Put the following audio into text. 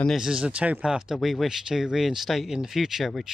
And this is the towpath that we wish to reinstate in the future, which